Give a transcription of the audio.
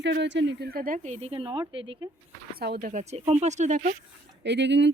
রয়েছে, নিডলটা দেখ, এইদিকে নর্থ, এইদিকে সাউথ দেখাচ্ছে। কম্পাসটা দেখো, এইদিকে কিন্তু।